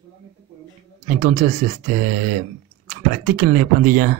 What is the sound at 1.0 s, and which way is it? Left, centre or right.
Speech, right.